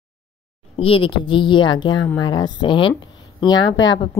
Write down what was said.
ये देखिए जी, ये आ गया हमारा सहन। यहाँ पे आप अपनी